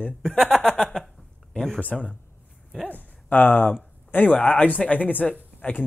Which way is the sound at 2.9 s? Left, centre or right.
Left.